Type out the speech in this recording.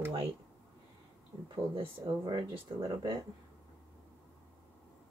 White and pull this over just a little bit.